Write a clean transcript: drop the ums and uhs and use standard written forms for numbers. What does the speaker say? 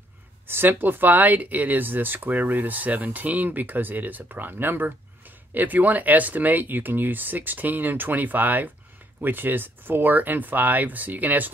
Simplified, it is the square root of 17 because it is a prime number. If you want to estimate, you can use 16 and 25, which is 4 and 5. So you can estimate.